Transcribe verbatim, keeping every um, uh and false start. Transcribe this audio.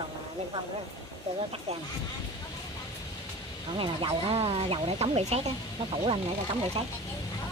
Còn niêm phong nữa, chưa có cắt ra nè. Còn này là dầu nó, dầu để chống bị sét á, nó phủ lên để cho chống bị sét.